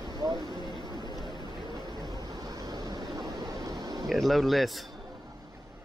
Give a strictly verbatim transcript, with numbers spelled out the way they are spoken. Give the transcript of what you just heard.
Get a load of this.